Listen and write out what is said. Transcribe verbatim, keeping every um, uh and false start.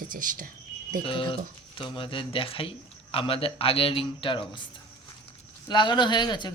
চেষ্টা, দেখতে থাকো। তোমাদের দেখাই আমাদের আগের রিংটার অবস্থা। লাগানো হয়ে গেছে।